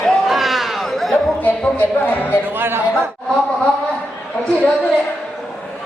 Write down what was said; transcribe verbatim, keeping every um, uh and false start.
แล้วภูเก็ตภูเก็ตว่าไงภูเก็ตไหนบ้างคลองคลองมาของที่เดิมนี่แหละ